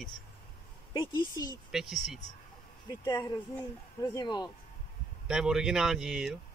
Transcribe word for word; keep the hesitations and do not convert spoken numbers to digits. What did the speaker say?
Pět tisíc. Pět tisíc. Vždyť to je hrozný, hrozně moc. To je originál díl.